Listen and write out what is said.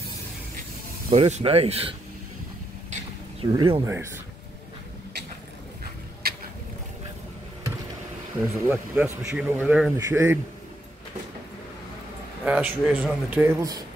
But it's nice. It's real nice. There's a Lucky Less machine over there in the shade. Ashtrays on the tables.